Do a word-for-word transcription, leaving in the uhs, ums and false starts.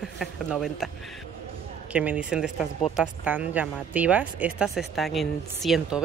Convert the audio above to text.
noventa. ¿Qué me dicen de estas botas tan llamativas? Estas están en ciento veinte.